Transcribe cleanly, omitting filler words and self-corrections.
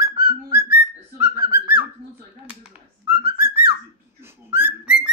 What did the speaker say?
Tout le monde se réclame de De Gaulle, tout le monde se réclame de Jaurès. Même ceux qui disaient pique-pente de De Gaulle.